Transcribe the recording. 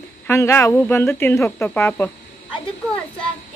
ಹಂಗೆ ಅವು ಬಂದು ತಿಂದು ಹೋಗ್ತಾವ ಪಾಪ. ಅದಕ್ಕೂ ಹಸು.